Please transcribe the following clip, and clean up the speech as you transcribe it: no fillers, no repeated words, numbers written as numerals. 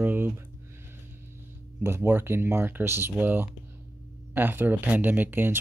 With working markers as well. After the pandemic ends,